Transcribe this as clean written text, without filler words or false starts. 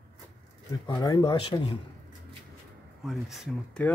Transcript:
Preparar embaixo ainda. Olha em cima o teto.